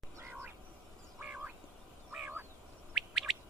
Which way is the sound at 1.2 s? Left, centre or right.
Centre.